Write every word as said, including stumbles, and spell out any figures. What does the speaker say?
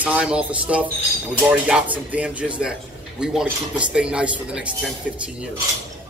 Time off of stuff, and we've already got some damages that we want to keep this thing nice for the next ten, fifteen years.